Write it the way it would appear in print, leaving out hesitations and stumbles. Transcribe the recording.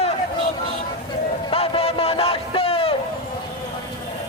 তারেক রহমান আসছে।